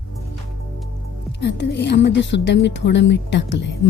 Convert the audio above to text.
आता यामध्ये सुद्धा मी थोडं मीठ टाकलं आहे.